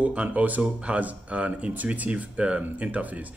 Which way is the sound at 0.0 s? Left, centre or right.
Right.